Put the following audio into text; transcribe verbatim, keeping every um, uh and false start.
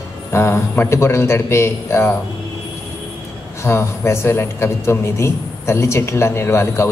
ఆ, మట్టి బుర్రలను తడిపే ఆ, ఆ, వేసవి లాంటి కవిత్వం ఇది. తల్లి చెట్లులా నిలవాలి.